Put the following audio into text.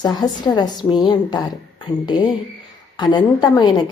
సహస్రరశ్మి అంటారు. అంటే అనంతమైన.